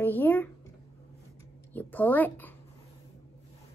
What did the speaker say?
Right here, you pull it.